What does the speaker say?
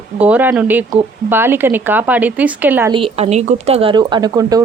గోరా నుండి బాలికని కాపాడి తీసుకెళ్ళాలి అని గుప్తా గారు అనుకుంటూ.